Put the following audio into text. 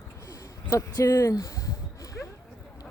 สดชื่น